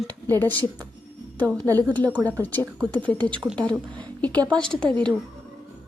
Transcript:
లీడర్షిప్తో నలుగురిలో కూడా ప్రత్యేక గుర్తింపు తెచ్చుకుంటారు. ఈ కెపాసిటీతో వీరు.